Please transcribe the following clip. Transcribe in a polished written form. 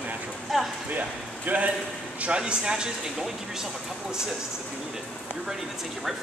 Natural. But yeah, go ahead, try these snatches and go and give yourself a couple assists if you need it. You're ready to take it right.